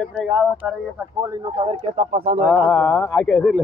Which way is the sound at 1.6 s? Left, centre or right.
Right.